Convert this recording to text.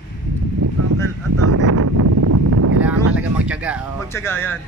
Ang tawag dito. Kailangan talaga magtiyaga. Oo. Magtiyaga yan.